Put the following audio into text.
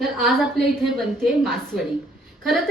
तर आज आपल्या इथे बनते मासवडी. खरं तर.